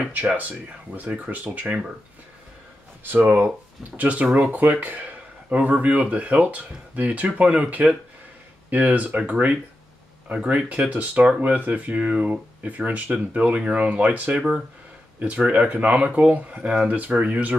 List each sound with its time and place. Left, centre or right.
0.4 s speech: right
3.2 s speech: right
3.4 s speech: right
14.3 s speech: centre